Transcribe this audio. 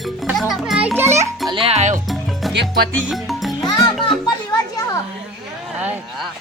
તમે આવી ગયા લે? અલે આયો, કેક પતી ગઈ. ના, માં આપા લેવા જ્યાં. હાય.